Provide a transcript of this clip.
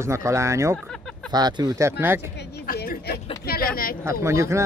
A lányok, fát ültetnek. Csak egy kellene egy Hát mondjuk nem.